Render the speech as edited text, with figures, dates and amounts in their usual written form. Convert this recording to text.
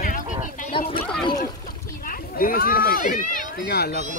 Di na sila Michael. Tingala ko.